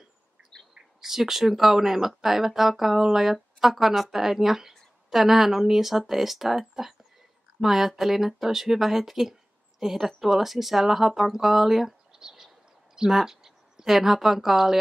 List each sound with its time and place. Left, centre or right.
1.0 s a woman's voice: centre
12.2 s a sound: right
13.1 s speech: centre